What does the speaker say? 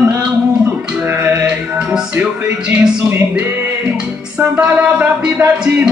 Não, mundo véi, o seu feitiço e meio, sandália da vida tira.